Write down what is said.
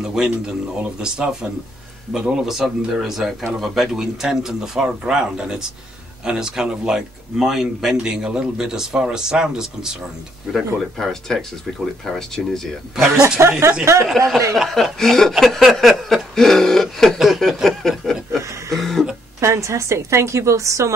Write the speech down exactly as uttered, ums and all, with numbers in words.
The wind and all of this stuff, and but all of a sudden there is a kind of a Bedouin tent in the far ground, and it's and it's kind of like mind bending a little bit as far as sound is concerned. We don't call it Paris, Texas, we call it Paris, Tunisia. Paris, Tunisia. Lovely. Fantastic. Thank you both so much.